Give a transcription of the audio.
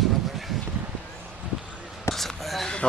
Not bad.